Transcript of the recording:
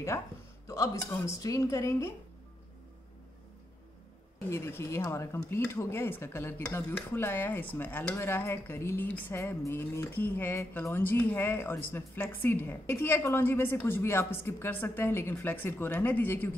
तो अब इसको हम स्ट्रेन करेंगे। ये देखिए, ये हमारा कंप्लीट हो गया। इसका कलर कितना ब्यूटीफुल आया है। इसमें एलोवेरा है, करी लीव्स है, मेथी है, कलौंजी है और इसमें फ्लैक्सीड है। मेथी या कलौंजी में से कुछ भी आप स्किप कर सकते हैं, लेकिन फ्लैक्सीड को रहने दीजिए क्योंकि